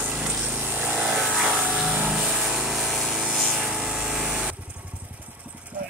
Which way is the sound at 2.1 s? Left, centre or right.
Centre.